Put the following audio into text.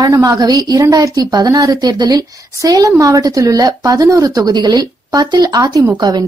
காரணமாகவே 2016 தேர்தலில் சேலம் மாவட்டத்தில் உள்ள 11 தொகுதிகளில் 10 அதிமுக வென்றது.